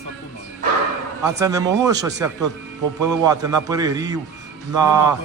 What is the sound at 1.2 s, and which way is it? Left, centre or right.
Speech, centre.